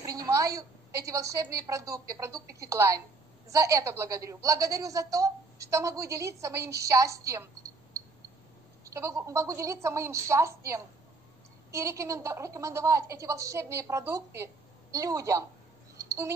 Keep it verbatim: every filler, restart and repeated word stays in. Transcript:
Принимаю эти волшебные продукты, продукты Fitline. За это благодарю. Благодарю за то, что могу делиться моим счастьем, что могу, могу делиться моим счастьем и рекомендовать эти волшебные продукты людям. У меня